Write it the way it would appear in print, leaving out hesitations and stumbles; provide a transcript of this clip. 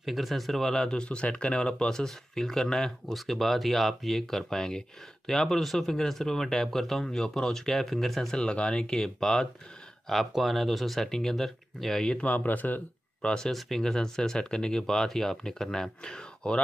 Finger sensor वाला दोस्तों set करने वाला प्रोसेस फिल करना है, उसके बाद ही आप ये कर पाएंगे। तो यहाँ पर दोस्तों फिंगर सेंसर पर मैं टैप करता हूँ, ये ओपन हो चुका है। फिंगर सेंसर लगाने के बाद आपको आना है दोस्तों सेटिंग के अंदर। ये तमाम process finger sensor set करने के बाद ही आपने करना है। और।